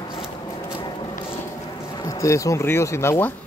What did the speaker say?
Este es un río sin agua.